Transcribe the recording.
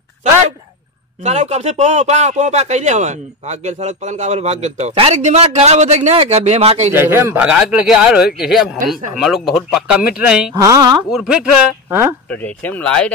साला कब से पो पा पो पा कइले हवन। भाग गेल साला, पता न का भल भाग गेल तो। सारे दिमाग खराब होता है कि ना, कब भाग कइले। जैसे हम भगा के लेके आ रहे, जैसे अब हम लोग बहुत पक्का मित्र रही। हाँ। उर्फित है। हाँ। तो जैसे हम लाए।